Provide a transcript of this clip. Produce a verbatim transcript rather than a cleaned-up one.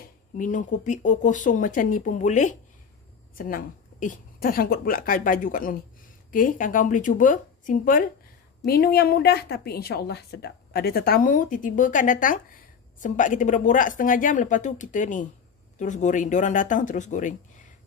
Minum kopi O kosong macam ni pun boleh. Senang. Eh, tersangkut pula kain baju Kak Noh ni. Okey, kawan-kawan boleh cuba. Simple. Menu yang mudah tapi insya-Allah sedap. Ada tetamu tiba-tiba kan datang, sempat kita berborak setengah jam, lepas tu kita ni terus goreng. Diorang datang terus goreng.